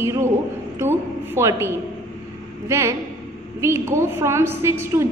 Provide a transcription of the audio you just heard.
0 to 14. When we go from 6 to